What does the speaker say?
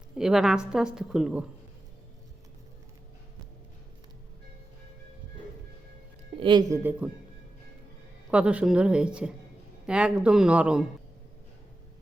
এবার আস্তে আস্তে খুলব। এই যে দেখুন কত সুন্দর হয়েছে, একদম নরম।